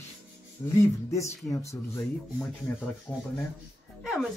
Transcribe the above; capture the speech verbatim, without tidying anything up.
Livre desses quinhentos euros aí, o mantimento ela que compra, né? É, mas